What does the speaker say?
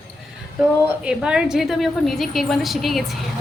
তো এবার যেহেতু আমি এখন নিজে কেক বানাতে শিখে গেছি।